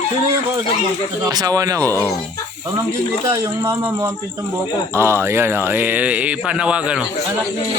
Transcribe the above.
Sino yung kausap mo? Asawa na ko, oh. Pamangkin kita, yung mama mo ang pintong buko. Oh, yan oh. Eh, panawagan mo. Anak ni